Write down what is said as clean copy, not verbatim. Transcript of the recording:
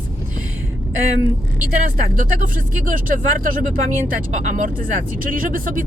I teraz tak, do tego wszystkiego jeszcze warto, żeby pamiętać o amortyzacji, czyli żeby sobie